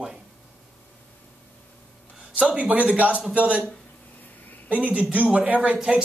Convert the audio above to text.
Some people hear the gospel and feel that they need to do whatever it takes.